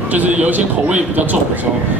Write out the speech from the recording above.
就是有一些口味比较重的时候。